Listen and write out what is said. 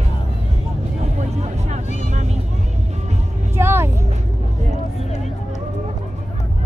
John.